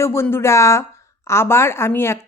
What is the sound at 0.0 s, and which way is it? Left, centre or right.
Speech, left.